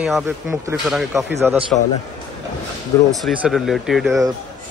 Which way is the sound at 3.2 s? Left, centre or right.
Centre.